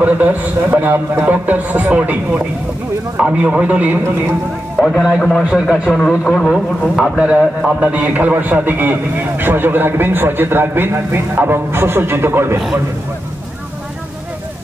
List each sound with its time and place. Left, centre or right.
0.0 s a man's voice: right
4.7 s a man's voice: centre
7.0 s a man's voice: centre; by 12.5 s right